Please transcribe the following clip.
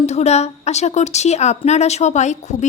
বন্ধুরা, আশা করছি আপনারা সবাই খুবই